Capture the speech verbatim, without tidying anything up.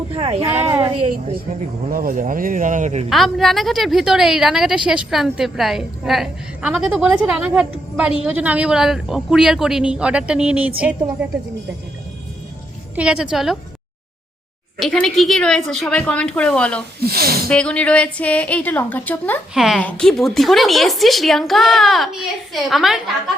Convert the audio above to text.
কোথায়? আর আমার বাড়ি এই তো। ঘোলা বাজার, আমি জানি রানাঘাটের ভিতরে। আম রানাঘাটের ভিতরেই, রানাঘাটের শেষ প্রান্তে প্রায়। রা- আমাকে তো বলেছে রানাঘাট বাড়ি, ওই জন্য আমি আর কুরিয়ার করিনি, অর্ডারটা নিয়ে নিয়েছি। এই তোমাকে একটা জিনিস দেখাই। ঠিক আছে চলো। এখানে কি কি রয়েছে সবাই কমেন্ট করে বলো। বেগুনি রয়েছে, এইটা লঙ্কার চপ না? হ্যাঁ। কি বুদ্ধি করে নিয়ে এসেছিস রিয়াঙ্কা। আমার।